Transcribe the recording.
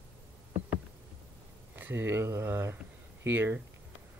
to here.